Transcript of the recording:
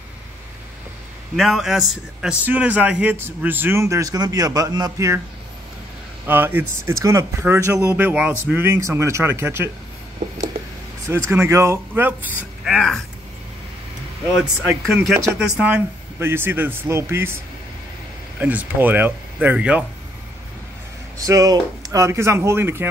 Now, as soon as I hit resume, there's going to be a button up here. It's going to purge a little bit while it's moving, so I'm going to try to catch it. So it's going to go, oops, ah. Oh, I couldn't catch it this time, but you see this little piece? And just pull it out. There we go. So because I'm holding the camera,